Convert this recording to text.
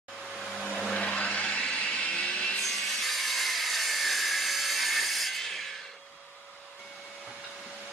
(no speech)